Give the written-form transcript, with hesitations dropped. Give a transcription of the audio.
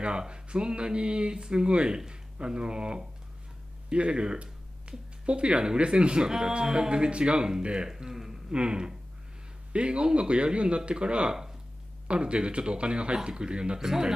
がそんなにすごいいわゆるポピュラーな売れ線の音楽とは全然違うんで、うん、映画音楽をやるようになってからある程度ちょっとお金が入ってくるようになったみたい。